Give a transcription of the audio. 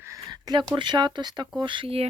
Для курчат ось також є.